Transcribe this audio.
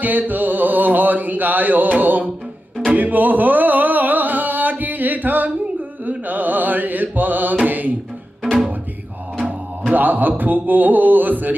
되던가요? 이 머리를 탄 그날 밤에 어디가 아프고.